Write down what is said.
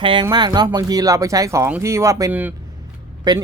พงมากเนาะบางทีเราไปใช้ของที่ว่าเป็น